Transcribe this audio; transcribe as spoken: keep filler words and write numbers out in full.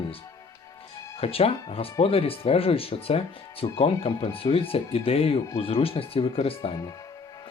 Хоча господарі стверджують, що це цілком компенсується ідеєю у зручності використання.